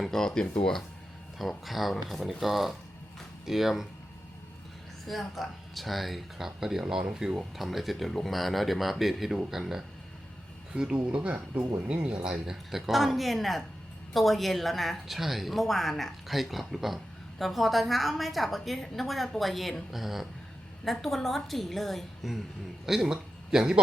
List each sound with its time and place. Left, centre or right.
0.0 s speech: centre
5.0 s speech: centre
22.9 s speech: centre